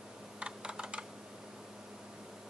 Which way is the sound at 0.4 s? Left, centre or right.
Centre.